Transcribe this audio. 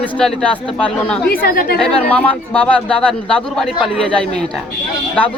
জিনিসটা নিতে আসতে পারলো না। এবার মামা বাবার দাদুর বাড়ি পালিয়ে যায় মেয়েটা। দাদু।